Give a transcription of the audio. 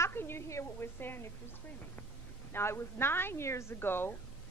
How can you hear what we're saying if you're screaming? Now, it was 9 years ago.